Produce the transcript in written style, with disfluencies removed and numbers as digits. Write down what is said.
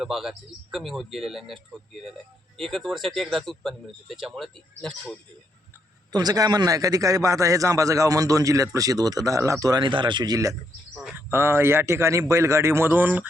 बागाचं कमी होत गेलेलं आहे, नष्ट होत गेलेलं आहे. एकच वर्षात एकदाच उत्पन्न मिळते, त्याच्यामुळे ती नष्ट होत गेली. तुमचं काय म्हणणं आहे? कधी काही भात हे जांबाचं गाव म्हणून दोन जिल्ह्यात प्रसिद्ध होतं, लातूर आणि धाराशिव जिल्ह्यात. या ठिकाणी बैलगाडीमधून.